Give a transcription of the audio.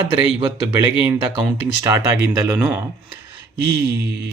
ಆದರೆ ಇವತ್ತು ಬೆಳಗ್ಗೆಯಿಂದ ಕೌಂಟಿಂಗ್ ಸ್ಟಾರ್ಟ್ ಆಗಿಂದಲೂ ಈ.